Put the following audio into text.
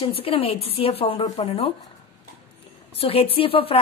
நம்ம HCF found out பண்ணணும். So HCF of